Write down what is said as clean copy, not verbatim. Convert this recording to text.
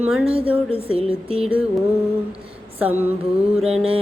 மனதோடு செலுத்திடுவோம். சம்பூரண.